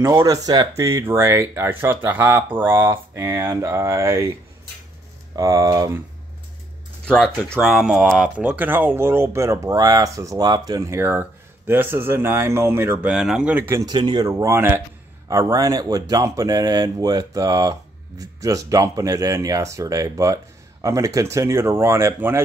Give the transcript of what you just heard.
Notice that feed rate. I shut the hopper off and I shut the trommel off. Look at how little bit of brass is left in here. This is a 9mm bin. I'm going to continue to run it. I ran it with dumping it in with just dumping it in yesterday, but I'm going to continue to run it. When I